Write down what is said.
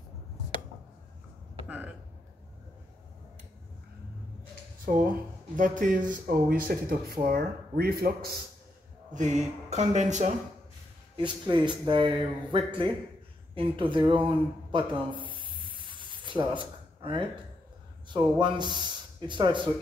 Alright. So that is how we set it up for reflux. The condenser is placed directly into the round bottom flask. Alright. So once it starts to